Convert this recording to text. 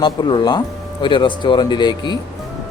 ുള്ള ഒരു റെസ്റ്റോറൻറ്റിലേക്ക്.